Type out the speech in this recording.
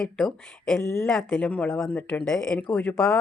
ഇട്ടും എല്ലാത്തിലും മുള വന്നിട്ടുണ്ട്. എനിക്ക് ഒരുപാട്.